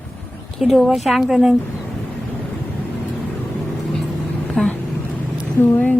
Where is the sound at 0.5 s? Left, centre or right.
Centre.